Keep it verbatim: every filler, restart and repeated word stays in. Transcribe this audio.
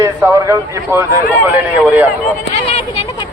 அவர்கள் இப்பொழுது உங்களிடையே உரையாற்றுவார்.